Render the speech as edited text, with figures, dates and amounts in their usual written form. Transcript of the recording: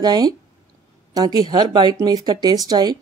लगाएं ताकि हर बाइट में इसका टेस्ट आए।